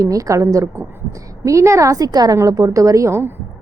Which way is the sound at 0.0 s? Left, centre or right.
Right.